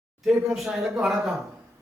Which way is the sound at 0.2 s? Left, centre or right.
Centre.